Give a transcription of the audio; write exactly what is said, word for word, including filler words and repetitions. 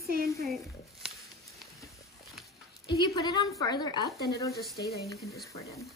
Sand part. If you put it on farther up, then it'll just stay there and you can just pour it in.